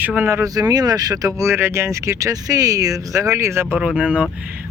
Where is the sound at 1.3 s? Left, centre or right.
Right.